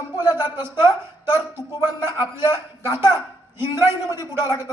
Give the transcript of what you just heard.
संपवल्या जात असतं, तर तुकोबांना आपल्या गाथा इंद्रायणीमध्ये बुडा लागत.